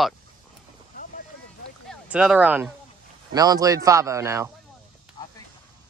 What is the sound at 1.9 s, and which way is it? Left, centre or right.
A man's voice, centre.